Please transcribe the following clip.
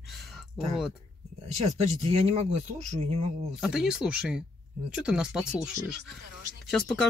Так. Вот. Сейчас, подождите, я не могу, я слушаю, не могу. А ты не слушай. Что ты нас подслушиваешь? Сейчас покажу.